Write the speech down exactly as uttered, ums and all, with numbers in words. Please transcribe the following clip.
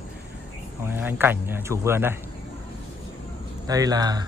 Anh Cảnh chủ vườn đây. Đây là.